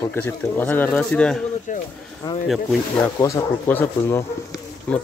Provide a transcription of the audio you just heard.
Porque si te vas a agarrar así de cosa por cosa, pues no.